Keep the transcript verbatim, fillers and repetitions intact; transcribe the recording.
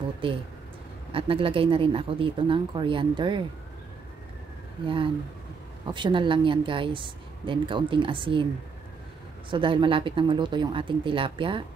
Mabuti. At naglagay na rin ako dito ng coriander. Yan. Optional lang yan, guys. Then kaunting asin. So dahil malapit nang maluto yung ating tilapia,